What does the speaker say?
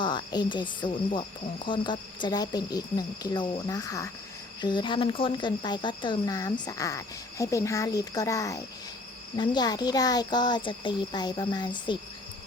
N70 บวกผงข้นก็จะได้เป็นอีก 1 กิโลนะคะ หรือถ้ามันข้นเกินไปก็เติมน้ำสะอาดให้เป็น 5 ลิตรก็ได้ น้ำยาที่ได้ก็จะตีไปประมาณ 10